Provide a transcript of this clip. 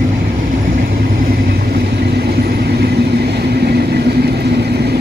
(no speech)